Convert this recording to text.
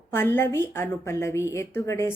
Pallavi Anupallavi ಎತ್ತುಗಡೆ.